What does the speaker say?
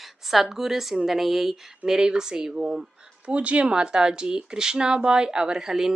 சத்குரு சிந்தனையை நிறைவு செய்வோம். பூஜ்ய மாதாஜி கிருஷ்ணாபாய் அவர்களின்.